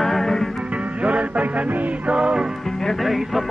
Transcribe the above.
Llora el paisanito que se hizo.